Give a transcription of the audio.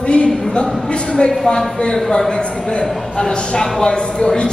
Theme, do not wish to make fanfare to our next event, ala Shopwise.